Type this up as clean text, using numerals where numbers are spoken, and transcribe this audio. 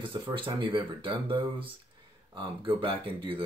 If it's the first time you've ever done those, go back and do